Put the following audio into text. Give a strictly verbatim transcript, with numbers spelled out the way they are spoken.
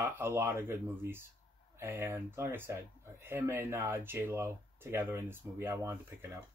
A lot of good movies. And like I said, him and uh, J-Lo together in this movie, I wanted to pick it up.